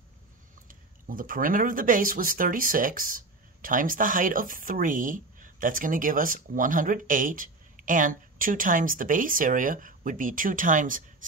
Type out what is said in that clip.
Well, the perimeter of the base was 36 times the height of 3. That's going to give us 108. And 2 times the base area would be 2 times